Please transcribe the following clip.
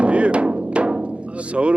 Eyüp. Sahur.